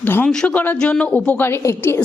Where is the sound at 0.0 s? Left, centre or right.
Left.